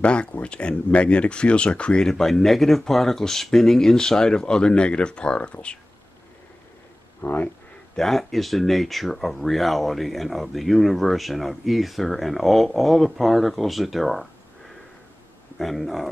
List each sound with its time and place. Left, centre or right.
0.0 s speech: left
2.0 s speech: centre
7.2 s speech: left
7.9 s speech: centre
15.6 s speech: centre